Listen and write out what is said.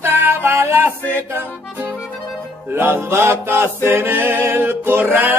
Estaba la seca, las vacas en el corral.